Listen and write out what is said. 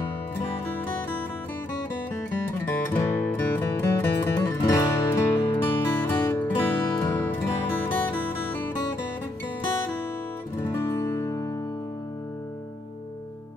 (no speech)